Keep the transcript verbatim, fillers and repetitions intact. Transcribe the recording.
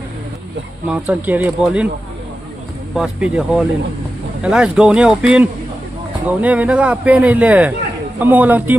Mangchan carry ball in. Pass speed hall in. Elias go ne open. Go ne ve na ga pe nei le. Amo lang team.